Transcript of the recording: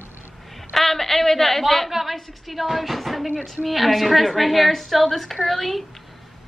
Anyway, that is it. Mom got my $60. She's sending it to me. I'm surprised my hair is still this curly.